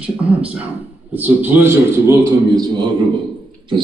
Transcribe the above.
Your arms down. It's a pleasure to welcome you to Agrabah.